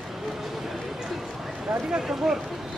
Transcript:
राधिका समोर.